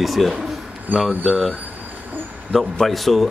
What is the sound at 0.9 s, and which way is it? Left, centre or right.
Speech, right.